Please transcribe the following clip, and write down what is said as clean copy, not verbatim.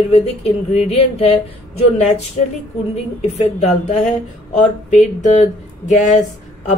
Ayurvedic ingredient है जो naturally cooling effect डालता है और पेट दर्द, गैस,